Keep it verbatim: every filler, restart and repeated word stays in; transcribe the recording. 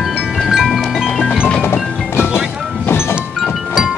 (no speech)